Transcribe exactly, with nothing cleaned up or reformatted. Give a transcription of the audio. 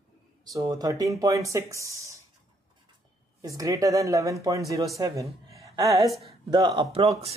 So thirteen point six is greater than eleven point zero seven, as the approx.